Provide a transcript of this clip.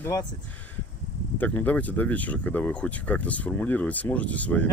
20. Так, ну давайте до вечера, когда вы хоть как-то сформулировать сможете свои.